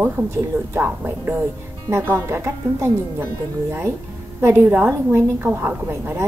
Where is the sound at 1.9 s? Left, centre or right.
Right.